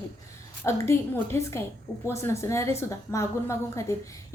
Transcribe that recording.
अगदी मोठेच काय, उपवास नसणारे सुद्धा मागून मागून खातील.